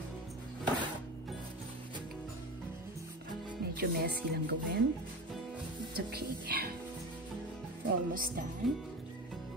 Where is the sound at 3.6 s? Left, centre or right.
Right.